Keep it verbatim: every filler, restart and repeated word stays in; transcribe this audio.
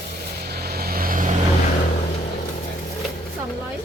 สองร้อย